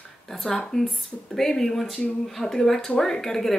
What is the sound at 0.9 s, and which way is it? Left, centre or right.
Speech, centre.